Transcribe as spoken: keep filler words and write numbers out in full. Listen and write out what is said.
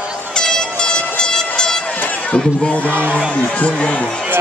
They put the ball down around the twenty yard line.